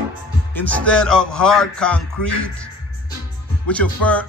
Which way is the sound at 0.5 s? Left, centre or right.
Centre.